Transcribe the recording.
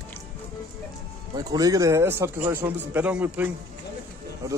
Mein Kollege, der Herr S., hat gesagt, ich soll ein bisschen Beton mitbringen. Aber das